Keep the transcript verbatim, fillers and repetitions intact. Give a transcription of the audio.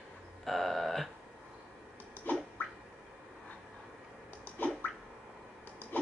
Uh.